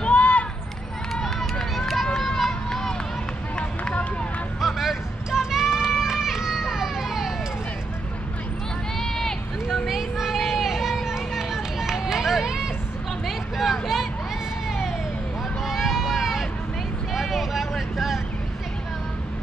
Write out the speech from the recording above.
Come on, Mace. Let's go, Macy. Let's go, Mace. Come on, kid. Fly ball that way. Fly ball that way, Tag.